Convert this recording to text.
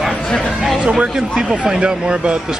So where can people find out more about this